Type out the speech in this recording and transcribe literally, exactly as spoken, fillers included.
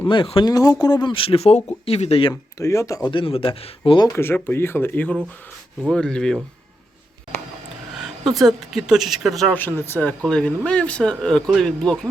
Ми хонінговку робимо, шліфовку і віддаємо. Toyota один В Д. Головки вже поїхали Ігору в Львів. Ну, це такі точечки ржавчини, це коли він мився, е, коли він блок.